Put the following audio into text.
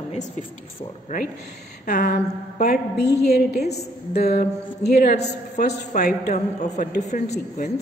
Is 54, right? Part B, here it is. Here are first five terms of a different sequence.